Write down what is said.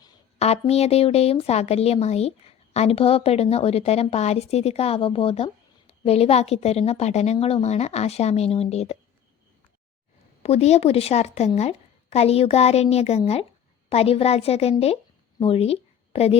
ആത്മീയതയുടെയും സാകല്യമായി അനുഭവപ്പെടുന്ന ഒരുതരം പാരിസ്ഥിതിക അവബോധം വെളിവാക്കിത്തരുന്ന പഠനങ്ങളുമാണ് ആശാ മേനോന്റേത്. പുതിയ പുരുഷാർത്ഥങ്ങൾ, കലിയുഗാരണ്യകങ്ങൾ, പരിവ്രാജകന്റെ മൊഴി,